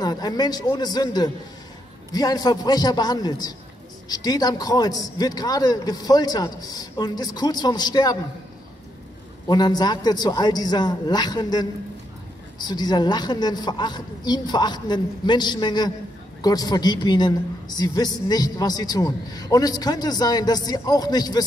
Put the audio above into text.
Hat, ein Mensch ohne Sünde, wie ein Verbrecher behandelt, steht am Kreuz, wird gerade gefoltert und ist kurz vorm Sterben. Und dann sagt er zu dieser lachenden, ihn verachtenden Menschenmenge: Gott vergib ihnen, sie wissen nicht, was sie tun. Und es könnte sein, dass sie auch nicht wissen,